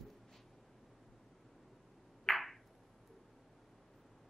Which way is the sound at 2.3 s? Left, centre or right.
Centre.